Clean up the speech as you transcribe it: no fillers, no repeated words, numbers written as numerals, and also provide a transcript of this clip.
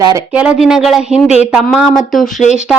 ಕೆಲ ದಿನಗಳ ಹಿಂದೆ ತಮ್ಮ ಮತ್ತು ಶ್ರೇಷ್ಠ.